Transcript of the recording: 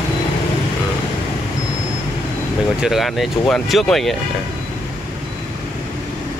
Mình còn chưa được ăn đấy, chú ăn trước mình ấy.